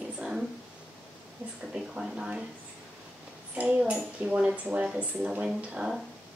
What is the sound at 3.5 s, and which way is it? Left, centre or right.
Speech, centre.